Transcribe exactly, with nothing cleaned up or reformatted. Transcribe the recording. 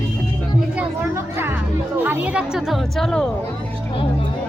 হারিয়ে যাচ্ছ তো, চলো।